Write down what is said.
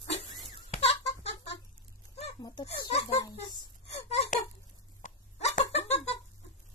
Mutot siya, guys.